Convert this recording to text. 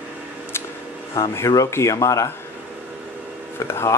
Hiroki Yamada for the Hawks.